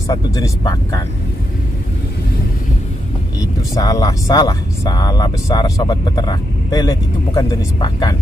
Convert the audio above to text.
Satu jenis pakan. Itu salah, salah, salah besar sobat peternak. Pelet itu bukan jenis pakan.